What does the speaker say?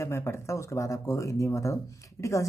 मैं पढ़ता हूँ, उसके बाद आपको हिंदी में बता दूँ। It.